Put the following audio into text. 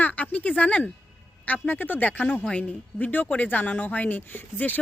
আপনি কি জানেন? আপনাকে তো দেখানো হয়নি, ভিডিও করে জানানো হয়নি যে সে।